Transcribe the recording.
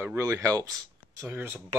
It really helps. So here's a